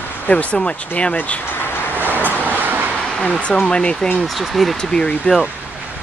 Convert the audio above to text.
There was so much damage and so many things just needed to be rebuilt.